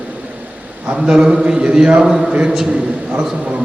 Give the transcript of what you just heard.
அந்த அளவுக்கு எதையாவது தேர்ச்சி அரசு மூலம்.